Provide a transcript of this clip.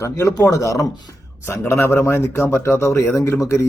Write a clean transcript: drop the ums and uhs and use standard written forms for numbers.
എളുപ്പമാണ്. കാരണം സംഘടനാപരമായി നിൽക്കാൻ പറ്റാത്തവർ ഏതെങ്കിലുമൊക്കെ.